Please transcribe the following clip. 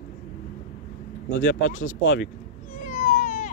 Nadia, patrz na spławik.